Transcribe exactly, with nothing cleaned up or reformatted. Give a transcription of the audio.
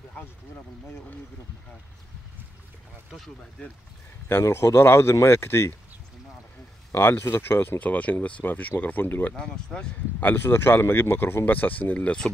عاوز يطولها بالمية يقوم يجري بمحاك. عطشه وبهدله. يعني الخضار عاوز المية كتير. المية على طول. علي صوتك شوية يا أستاذ مصطفى عشان بس ما فيش ميكروفون دلوقتي. لا ما أستاذ. علي صوتك شوية على ما أجيب ميكروفون بس عشان الصوت.